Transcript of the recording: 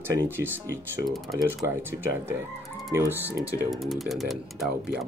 10 inches each. So I just go ahead to drive the nails into the wood, and then that will be